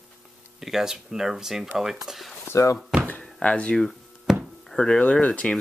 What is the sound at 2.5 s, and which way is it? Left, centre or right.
Speech, left.